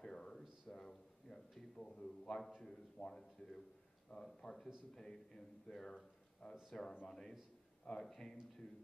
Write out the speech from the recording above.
Bearers, so people who, like Jews, wanted to participate in their ceremonies, came to